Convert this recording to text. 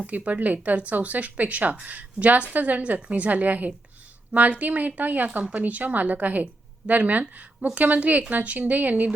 मुखी पडले तर 64पेक्षा जास्त जण जखमी झाले आहेत. मालती मेहता या कंपनीच्या मालक आहेत. दरम्यान मुख्यमंत्री एकनाथ शिंदे यांनी.